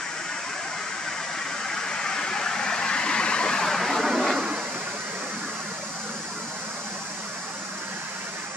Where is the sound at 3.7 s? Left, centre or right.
Centre.